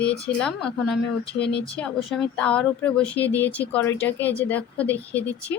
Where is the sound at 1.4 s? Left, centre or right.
Left.